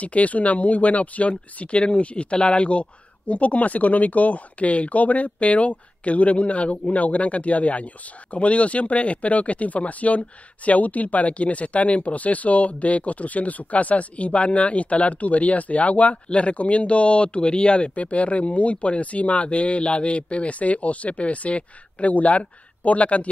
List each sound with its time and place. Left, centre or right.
0.0 s speech: left